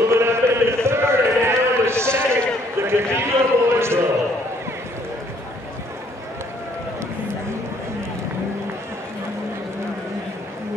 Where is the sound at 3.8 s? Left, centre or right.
Right.